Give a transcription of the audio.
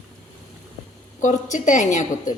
കുറച്ച് തേങ്ങാക്കൊത്ത്.